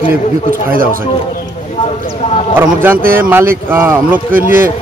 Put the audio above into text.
लिए भी कुछ फ़ायदा हो सके। और हम लोग जानते हैं मालिक हम लोग के लिए।